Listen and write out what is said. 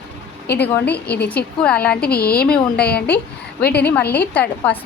ఇదిగోండి, ఇది చిక్కు అలాంటివి ఏమీ ఉండయండి. వీటిని మళ్ళీ పసుపు.